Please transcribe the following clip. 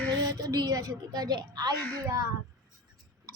তো দিয়ে আছে কি যে আইডিয়া।